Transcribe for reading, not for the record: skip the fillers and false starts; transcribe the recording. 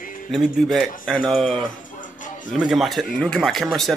Let me be back and let me get my camera set.